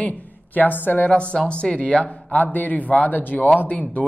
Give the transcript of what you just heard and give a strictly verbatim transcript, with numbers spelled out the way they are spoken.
Que a aceleração seria a derivada de ordem dois.